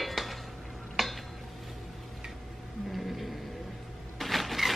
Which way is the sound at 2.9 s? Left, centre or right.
Centre.